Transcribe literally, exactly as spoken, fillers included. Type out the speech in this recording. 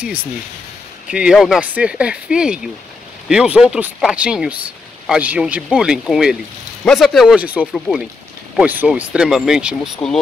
Cisne, que ao nascer é feio, e os outros patinhos agiam de bullying com ele. Mas até hoje sofro bullying, pois sou extremamente musculoso.